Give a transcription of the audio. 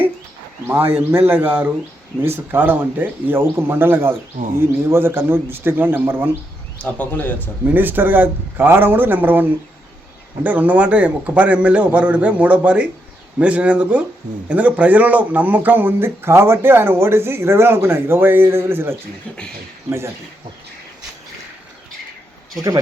మా ఎమ్మెల్యే గారు మినిస్టర్ కావడం అంటే ఈ అవుకు మండలం కాదు, ఈ నియోజక కర్నూలు డిస్టిక్లో నెంబర్ 1. తప్పకుండా చేస్తారు. మినిస్టర్గా కావడం కూడా నెంబర్ 1. అంటే రెండు మాట, ఒక్కపారి ఎమ్మెల్యే, ఒక పారి ఓడిపోయి మూడో పారి మినిస్టర్ అయినందుకు, ఎందుకంటే ప్రజలలో నమ్మకం ఉంది కాబట్టి ఆయన ఓడేసి 20,000 అనుకున్నాను, 27,000 సీట్లు వచ్చింది మెజార్టీ. ఓకే మరి.